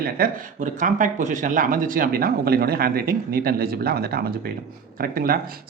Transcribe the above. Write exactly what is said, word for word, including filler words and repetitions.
Letter ஒரு compact பொசிஷனில் அமைஞ்சிச்சு அப்படின்னா உங்களினுடைய hand writing NEET and லெஜிபிளாக வந்துட்டு அமைஞ்சு போயிடும். கரெக்ட்டுங்களா?